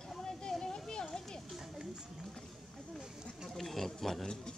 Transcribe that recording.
ហប់បាត់ហើយ។